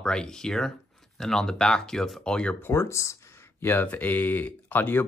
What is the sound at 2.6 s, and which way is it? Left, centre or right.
Speech, left.